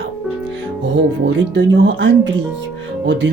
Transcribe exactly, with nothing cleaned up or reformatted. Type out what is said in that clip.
Говорить до нього Андрій, один.